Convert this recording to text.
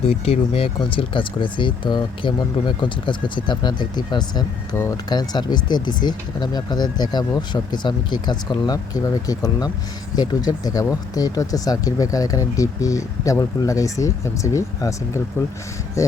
দুইটি রুমে কনসিল কাজ করেছি। তো কেমন রুমে কনসিল কাজ করেছি তা আপনারা দেখতেই পারছেন। তো কারেন্ট সার্ভিস দিয়ে দিছি। এখন আমি আপনাদের দেখাবো সব কিছু, আমি কী কাজ করলাম, কীভাবে কী করলাম, A to Z দেখাবো। তো এটা হচ্ছে সার্কিট ব্রেকার, এখানে ডিপি ডাবল ফুল লাগাইছি, এমসিবি আর সিঙ্গেল ফুল।